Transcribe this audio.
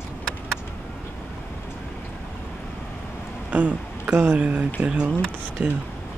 Oh God, if I could hold still.